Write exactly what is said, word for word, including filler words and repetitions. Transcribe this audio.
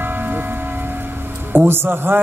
У загальному.